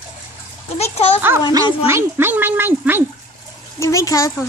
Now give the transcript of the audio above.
The big colorful one has one. Mine, mine, mine, mine, mine. The big colorful.